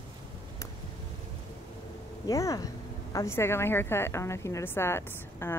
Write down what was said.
Yeah, obviously I got my hair cut. I don't know if you noticed that.